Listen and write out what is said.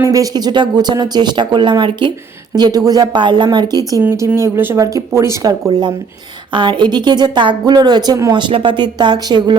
আমি বেশ কিছুটা গোছানোর চেষ্টা করলাম আর কি, যেটুকু যা পারলাম আর কি। চিমনি টিমনি এগুলো সব আর কি পরিষ্কার করলাম। আর এদিকে যে তাকগুলো রয়েছে মশলাপাতির তাক, সেগুলো।